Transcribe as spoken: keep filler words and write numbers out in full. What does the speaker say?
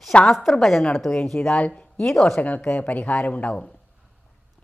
ശാസ്ത്രഭജന നടത്തുകയും ചെയ്താൽ ഈ ദോഷങ്ങൾക്ക് പരിഹാരമുണ്ടാവും.